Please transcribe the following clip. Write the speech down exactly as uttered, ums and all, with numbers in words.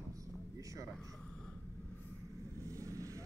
Еще раньше.